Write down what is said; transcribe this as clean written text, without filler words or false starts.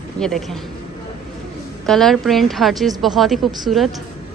ये देखें colour print हर चीज़ बहुत ही खूबसूरत।